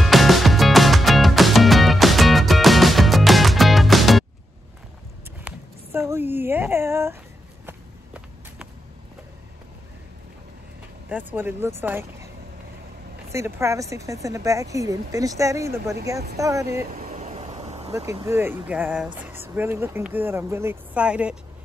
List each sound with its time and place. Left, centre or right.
0.0 s music: centre
5.4 s a sound: centre
7.6 s walk: centre
11.1 s speech: centre
13.3 s speech: centre
16.9 s vehicle: right
17.9 s speech: centre